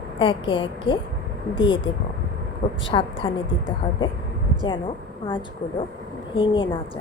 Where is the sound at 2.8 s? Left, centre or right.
Left.